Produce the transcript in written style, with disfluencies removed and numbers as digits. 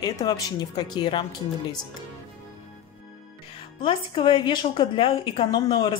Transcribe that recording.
Это вообще ни в какие рамки не лезет. Пластиковая вешалка для экономного